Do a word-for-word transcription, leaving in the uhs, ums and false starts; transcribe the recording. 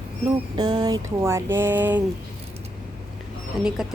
ลูกเดยถั่วแดง อันนี้ก็จะ